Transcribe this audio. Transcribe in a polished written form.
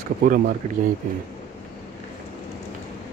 इसका पूरा मार्केट यहीं पे है।